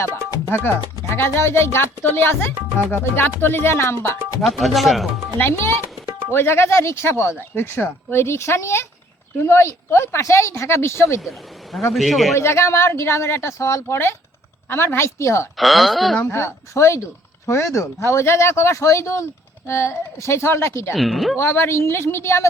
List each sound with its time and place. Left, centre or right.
0.4 s speech: left
4.4 s speech: centre
5.4 s speech: left
11.2 s speech: centre
12.3 s speech: left
15.5 s speech: centre
16.2 s speech: left
20.9 s speech: centre
21.3 s speech: left